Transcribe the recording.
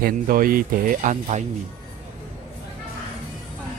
Đến đây để ăn bánh mì.